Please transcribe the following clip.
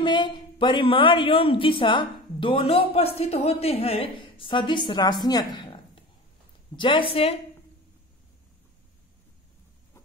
में परिमाण एवं दिशा दोनों उपस्थित होते हैं सदिश राशियां कहलाती हैं। जैसे।